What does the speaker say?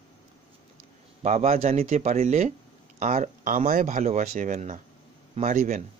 বাবা জানিতে পারিলে আর আমায় ভালোবাসিবেন না, মারিবেন।